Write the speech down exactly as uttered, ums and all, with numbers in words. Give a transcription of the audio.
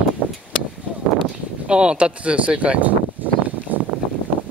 ああ、立ってて正解。